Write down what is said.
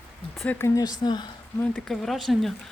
Це, звісно, у мене таке враження.